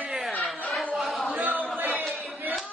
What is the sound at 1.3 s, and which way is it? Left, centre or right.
Speech, right.